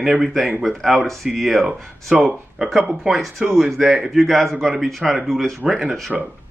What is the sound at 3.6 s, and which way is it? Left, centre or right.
Speech, centre.